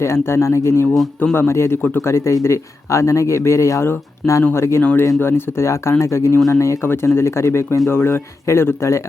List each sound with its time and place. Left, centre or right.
0.0 s speech: left